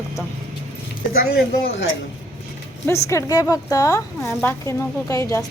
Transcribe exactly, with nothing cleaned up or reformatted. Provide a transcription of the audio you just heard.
फक्त. ते चांगले आहे ना तुम्हाला खायला. बिस्किट घे फक्त, बाकी नको काही जास्त.